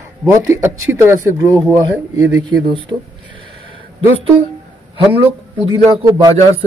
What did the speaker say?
बहुत ही अच्छी तरह से ग्रो हुआ है। ये देखिए दोस्तों हम लोग पुदीना को बाजार से